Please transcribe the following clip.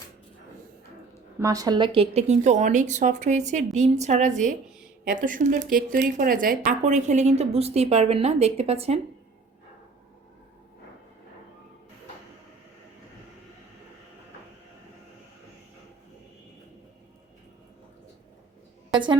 মাশাআল্লাহ, কেকটা কিন্তু অনেক সফট হয়েছে। ডিম ছাড়া যে এত সুন্দর কেক তৈরি করা যায় তা করে খেলে কিন্তু বুঝতেই পারবেন না। দেখতে পাচ্ছেন।